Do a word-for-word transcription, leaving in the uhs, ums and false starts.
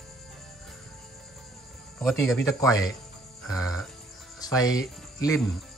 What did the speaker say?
ปกติกับพี่ตะก้อยอ่า ใส่ลิ้น